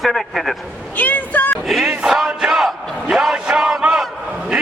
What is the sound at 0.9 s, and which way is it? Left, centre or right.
Speech, left.